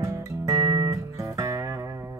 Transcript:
(no speech)